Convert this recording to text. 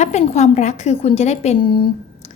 ถ้าเป็นความรักคือคุณจะได้เป็น